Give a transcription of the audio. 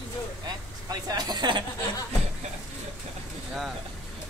Sekali saya. Ya.